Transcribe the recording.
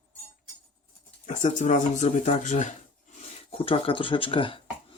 Następnym razem zrobię tak, że kurczaka troszeczkę.